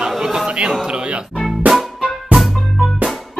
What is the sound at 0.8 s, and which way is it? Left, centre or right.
Music, right.